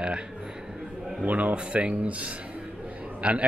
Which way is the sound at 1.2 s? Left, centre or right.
Right.